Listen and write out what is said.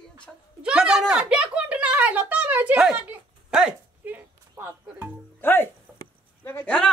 जो ना बेकुंठ ना है तब होइ छै। ए बात करै ए। एना।